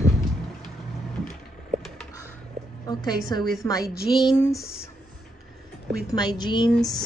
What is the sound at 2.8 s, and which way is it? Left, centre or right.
Speech, centre.